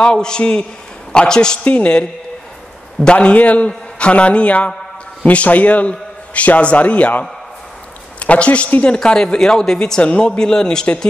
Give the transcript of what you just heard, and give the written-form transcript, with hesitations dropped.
Au și acești tineri, Daniel, Hanania, Mișael și Azaria, acești tineri care erau de viță nobilă, niște tineri.